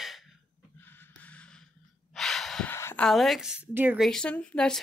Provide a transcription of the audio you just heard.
Alex, Dear Grayson, that's